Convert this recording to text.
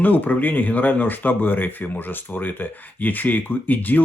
Управління Генерального штабу РФ може створити ячейку ІДІЛ.